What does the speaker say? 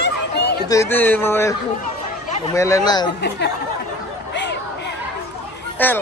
Itu Mama Elena. El.